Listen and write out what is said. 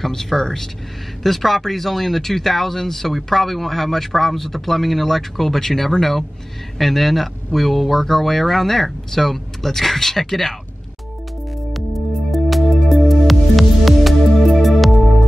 Comes first. This property is only in the 2000s, so we probably won't have much problems with the plumbing and electrical, but you never know. And then we will work our way around there. So let's go check it out.